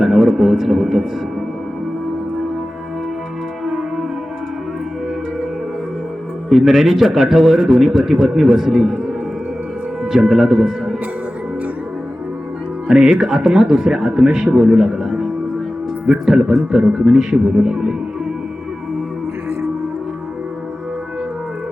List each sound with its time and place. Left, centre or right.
0.0 s a man's voice: centre
6.5 s a man's voice: centre
10.0 s speech: centre
12.9 s speech: centre